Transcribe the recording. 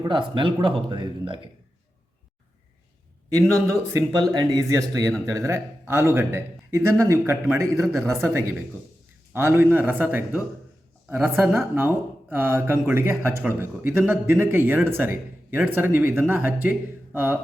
ಕೂಡ ಆ ಸ್ಮೆಲ್ ಕೂಡ ಹೋಗ್ತದೆ ಇದರಿಂದಾಗಿ. ಇನ್ನೊಂದು simple and easiest ಏನಂತ ಹೇಳಿದರೆ ಆಲೂಗಡ್ಡೆ. ಇದನ್ನು ನೀವು ಕಟ್ ಮಾಡಿ ಇದರದ್ದು ರಸ ತೆಗಿಬೇಕು. ಆಲೂವಿನ ರಸ ತೆಗೆದು ರಸನ ನಾವು ಕಂಕುಳಿಗೆ ಹಚ್ಕೊಳ್ಬೇಕು. ಇದನ್ನು ದಿನಕ್ಕೆ ಎರಡು ಸರಿ ನೀವು ಇದನ್ನು ಹಚ್ಚಿ.